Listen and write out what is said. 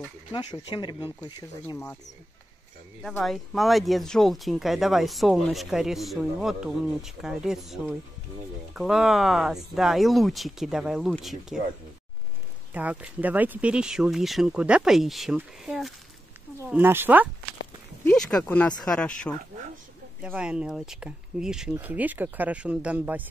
Ну а что, чем ребенку еще заниматься? Давай, молодец, желтенькая, давай, солнышко рисуй. Вот умничка, рисуй. Класс, да, и лучики давай, лучики. Так, давай теперь еще вишенку, да, поищем? Да. Нашла? Видишь, как у нас хорошо? Давай, Анелочка, вишенки. Видишь, как хорошо на Донбассе.